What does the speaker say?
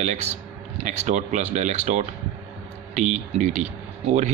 X, x dot plus del x dot t dt. Over